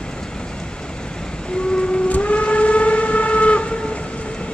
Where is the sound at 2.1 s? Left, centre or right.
Left.